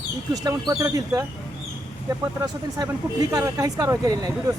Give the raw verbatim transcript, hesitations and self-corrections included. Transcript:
एकवीसला म्हणून पत्र दिलं होतं. त्या पत्रासुद्धा त्यांनी साहेबांनी कुठलीही कारवाई, काहीच कारवाई केलेली नाही. बीडीओ.